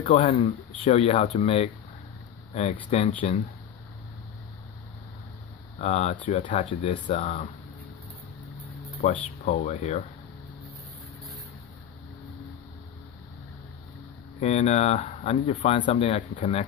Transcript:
Go ahead and show you how to make an extension to attach to this brush pole right here. And I need to find something I can connect.